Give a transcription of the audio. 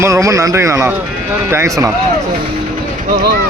ரொம்ப ரொம்ப நன்றிங்கண்ணா. தேங்க்ஸ்ண்ணா.